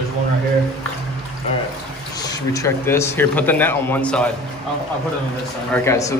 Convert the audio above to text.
There's one right here. All right, should we check this? Here, put the net on one side. I'll put it on this side. All right, guys, so